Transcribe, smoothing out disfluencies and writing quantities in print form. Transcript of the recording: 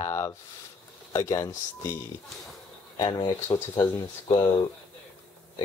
Have against the Anime Expo 2000.